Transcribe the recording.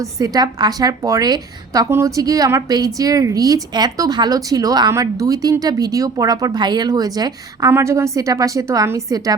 Set up আসার পরে তখন হচ্ছে কি আমার পেজের রিচ এত ভালো ছিল, আমার 2-3টা ভিডিও পরাপর ভাইরাল হয়ে যায়। আমার যখন সেট আপ আসে তো আমি সেট